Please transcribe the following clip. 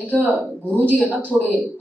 कहा गुरु जी है ना थोड़े।